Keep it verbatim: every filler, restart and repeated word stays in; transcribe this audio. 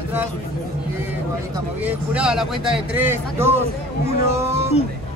Atrás. Eh, ahí estamos bien. Jurada la cuenta de tres, dos, uno.